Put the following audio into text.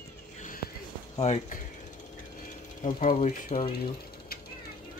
Like, I'll probably show you.